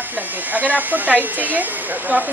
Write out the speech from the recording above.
लग गई। अगर आपको टाइट चाहिए तो आप।